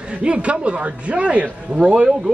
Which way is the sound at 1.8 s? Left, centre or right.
Right.